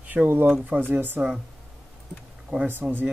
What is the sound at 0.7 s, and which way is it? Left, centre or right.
Speech, right.